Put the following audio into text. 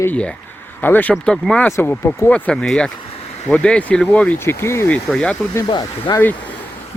Є. Але щоб так масово покоцане, як в Одесі, Львові чи Києві, то я тут не бачу. Навіть.